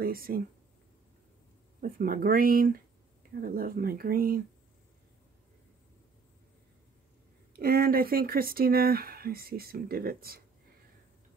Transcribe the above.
Lacing with my green. Gotta love my green. And I think Christina, I see some divots.